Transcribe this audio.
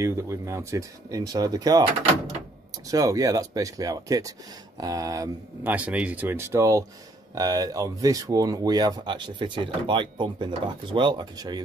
That we've mounted inside the car. So yeah, that's basically our kit. Nice and easy to install. On this one we have actually fitted a bike pump in the back as well. I can show you.